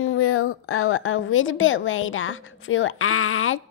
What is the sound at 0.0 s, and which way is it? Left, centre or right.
A woman's voice, left.